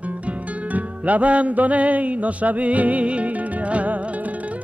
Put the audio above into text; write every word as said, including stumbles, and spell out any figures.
La abandoné y no sabía.